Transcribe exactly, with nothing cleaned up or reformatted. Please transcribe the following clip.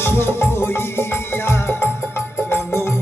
হইয়া জনম।